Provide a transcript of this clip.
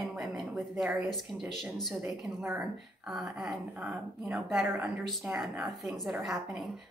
And women with various conditions so they can learn and better understand things that are happening.